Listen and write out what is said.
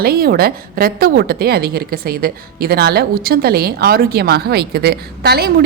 தலையோட இரத்த ஓட்டத்தை அதிகரிக்க செய்யுது. இதனால உச்சந்தலையை ஆரோக்கியமாக வைக்குது. தலைமுடி.